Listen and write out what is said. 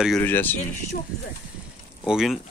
Göreceğiz şimdi. Gelişi çok güzel. O gün.